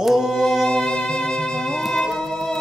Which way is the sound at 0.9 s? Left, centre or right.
Left.